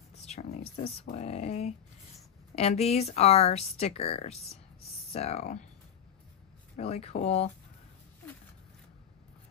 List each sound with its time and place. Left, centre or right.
0.1 s a sound: left
2.5 s speech: left
6.8 s speech: left